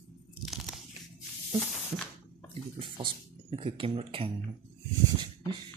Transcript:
นี่คือเกมรถแข่งครับ